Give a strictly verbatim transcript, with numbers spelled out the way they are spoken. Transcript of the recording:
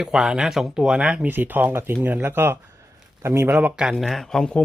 ขวานะสองตัวนะ มีสีทองกับสีเงิน แล้วก็ มีรับประกันนะฮะพร้อมคู่